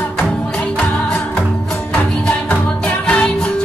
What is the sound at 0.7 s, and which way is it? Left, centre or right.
Music, centre.